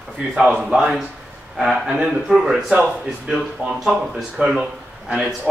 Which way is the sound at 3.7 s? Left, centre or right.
Centre.